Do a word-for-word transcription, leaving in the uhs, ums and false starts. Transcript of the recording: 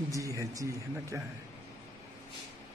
जी है, जी है ना, क्या है।